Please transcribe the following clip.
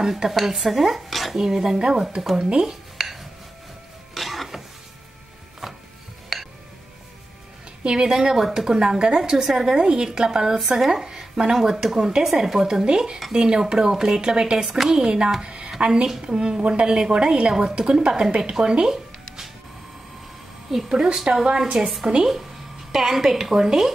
అంత పలసగా ఈ విధంగా ఒత్తుకోండి. ఈ విధంగా ఒత్తుకున్నాం కదా, చూసారు కదా, ఇట్లా పలసగా మనం ఒత్తుకుంటే సరిపోతుంది. దీన్ని ఇప్పుడు ప్లేట్లో పెట్టేసుకుని అన్ని ఉండల్ని కూడా ఇలా ఒత్తుకుని పక్కన పెట్టుకోండి. ఇప్పుడు స్టవ్ ఆన్ చేసుకుని ప్యాన్ పెట్టుకోండి.